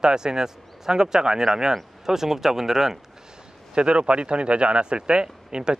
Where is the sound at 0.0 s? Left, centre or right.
Centre.